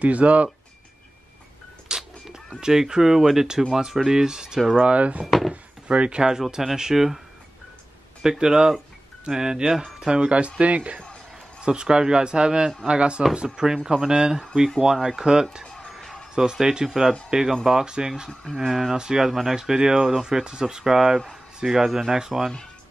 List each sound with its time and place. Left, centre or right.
0.0 s speech: right
1.9 s music: centre
2.6 s speech: centre
4.7 s speech: right
5.2 s speech: centre
5.5 s speech: right
6.6 s speech: centre
8.2 s speech: centre; by 11.0 s right
11.6 s a man's voice: right
15.6 s a sound: centre
15.9 s a sound: centre
16.3 s speech: centre
18.4 s speech: centre
18.7 s speech: centre